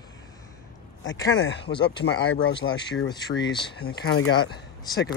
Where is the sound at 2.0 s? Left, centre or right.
Left.